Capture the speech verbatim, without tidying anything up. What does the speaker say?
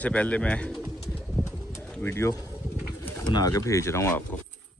से पहले मैं वीडियो बना के भेज रहा हूँ आपको।